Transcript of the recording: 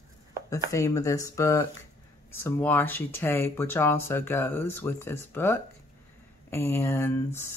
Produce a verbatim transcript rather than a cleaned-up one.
The theme of this book, some washi tape, which also goes with this book, and